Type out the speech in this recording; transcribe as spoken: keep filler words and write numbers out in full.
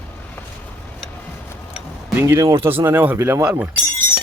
Dingilin ortasında ne var bilen var mı?